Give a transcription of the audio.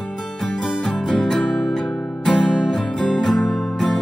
(no speech)